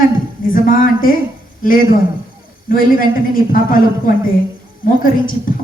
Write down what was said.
నిజమా అంటే లేదు అంది. నువ్వు వెళ్ళి వెంటనే నీ పాపాలు ఒప్పుకో అంటే మోకరించి.